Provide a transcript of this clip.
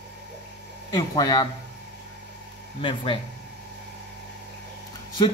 Incroyable, mais vrai. Ce